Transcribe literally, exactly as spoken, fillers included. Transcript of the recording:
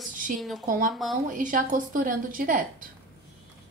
Justinho com a mão e já costurando direto.